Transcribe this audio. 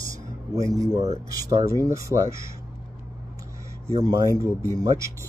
When you are starving the flesh, your mind will be much